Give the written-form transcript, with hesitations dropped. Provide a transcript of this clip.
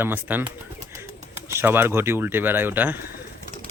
মাস্তান, সবার ঘটি উল্টে বেড়ায় ওটা।